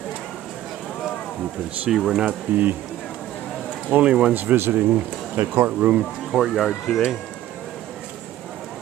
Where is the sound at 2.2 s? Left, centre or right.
Right.